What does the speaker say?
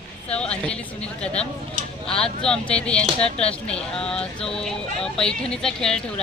सौ अंजली सुनील कदम. आज जो आमच्या इथे यंगस्टर ट्रस्टने जो पैठणीचा खेळ ठेवला.